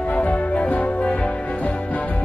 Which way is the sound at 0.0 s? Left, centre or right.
Left.